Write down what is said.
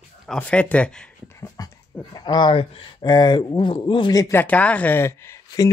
En fait, ouvre les placards, fais-nous.